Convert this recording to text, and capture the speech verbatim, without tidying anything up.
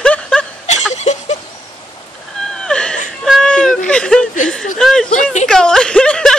She's going.